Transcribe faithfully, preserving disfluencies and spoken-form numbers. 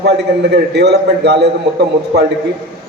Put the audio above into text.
Municipality development కాలేదు మొత్తం మున్సిపాలిటీకి.